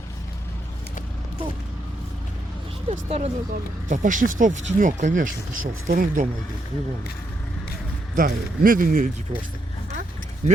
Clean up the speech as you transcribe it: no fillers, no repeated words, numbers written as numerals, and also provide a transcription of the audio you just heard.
Пошли в сторону дома. Да пошли в тенек, конечно, ты что, в сторону дома иди, по-любому. Да, медленнее иди просто.